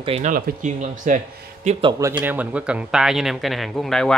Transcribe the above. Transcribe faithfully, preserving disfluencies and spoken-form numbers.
Cây nó là phải chuyên lăng xê. Tiếp tục lên cho anh em mình cái cần tay nha anh em, cây này hàng của con Daiwa.